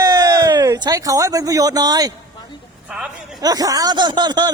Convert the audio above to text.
ใช้เขาให้เป็นประโยชน์หน่อย ขาพี่ ขาโทษโทษโทษ